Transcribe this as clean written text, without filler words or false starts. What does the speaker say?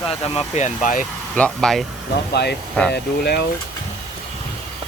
ก็จะมาเปลี่ยนใบ เลาะใบ เลาะใบแต่ดูแล้ว